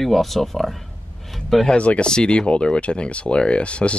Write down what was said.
Well so far. But it has like a CD holder, which I think is hilarious. This